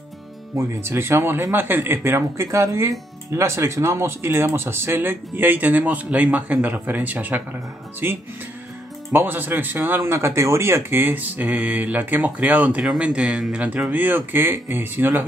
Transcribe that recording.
Muy bien, seleccionamos la imagen, esperamos que cargue, la seleccionamos y le damos a Select y ahí tenemos la imagen de referencia ya cargada, ¿sí? Vamos a seleccionar una categoría que es la que hemos creado anteriormente en el anterior video, que si no lo has